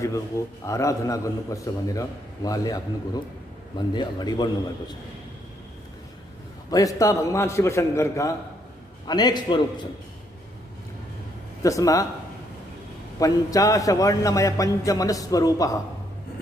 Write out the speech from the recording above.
शिवको आराधना गर्नुपर्छ भनेर उहाँले आफ्नो कुरो भन्दै अगाडि बढ्नुभएको छ। यस्ता भगवान शिवशङ्करका अनेक स्वरूप छन्। त्यसमा पञ्चाशवर्णमय पञ्चमनस्वरूपः।